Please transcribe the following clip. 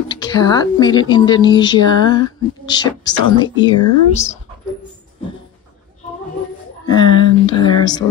Cat made in Indonesia, chips on the ears. And there's